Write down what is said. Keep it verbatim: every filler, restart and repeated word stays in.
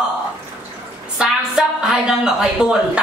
សាមសិបហើយនិងម្ភៃបួន។